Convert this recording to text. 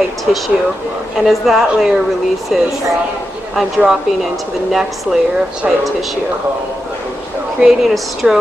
Tight tissue, and as that layer releases, I'm dropping into the next layer of tight tissue, creating a stroke.